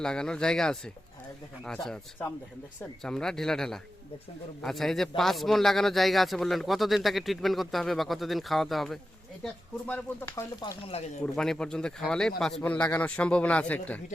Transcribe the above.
লাগানোর জায়গা আছে। হ্যাঁ, দেখেন। আচ্ছা। চাম দেখেন, দেখছেন? চামড়া ঢিলা ঢালা। দেখছেন গরু। আচ্ছা, এই যে 5 মণ লাগানোর জায়গা আছে বললেন, কতদিন তাকে ট্রিটমেন্ট করতে হবে বা কতদিন খাওয়াতে হবে? এটা কুরবানি পর্যন্ত খাওয়াইলে 5 মণ লাগে যাবে। কুরবানি পর্যন্ত খাওয়ালে 5 মণ লাগানোর সম্ভাবনা আছে একটা।